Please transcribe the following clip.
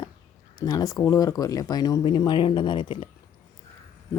നാളെ സ്കൂൾ തുറക്കുമല്ലേ, അപ്പോൾ അതിന് മുമ്പ് ഇനി മഴയുണ്ടെന്ന് അറിയത്തില്ല.